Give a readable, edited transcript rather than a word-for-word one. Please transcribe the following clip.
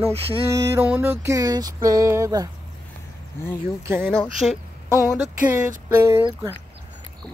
No shit on the kids' playground. You can't no shit on the kids' playground.